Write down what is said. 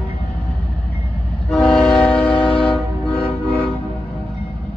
(no speech)